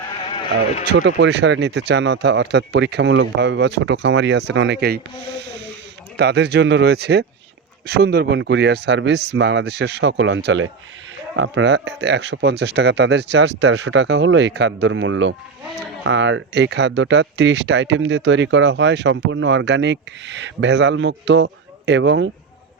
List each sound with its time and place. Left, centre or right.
0.2 s vehicle: left
0.9 s speech: right
5.4 s snake: right
6.1 s speech: right